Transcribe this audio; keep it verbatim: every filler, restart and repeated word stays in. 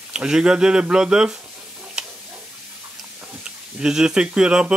J'ai gardé les blancs d'œufs. Je les ai fait cuire un peu.